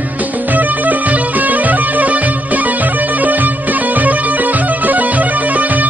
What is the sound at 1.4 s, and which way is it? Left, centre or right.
Music, right.